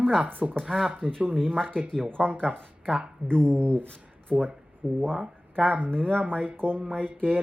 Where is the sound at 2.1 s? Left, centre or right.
Right.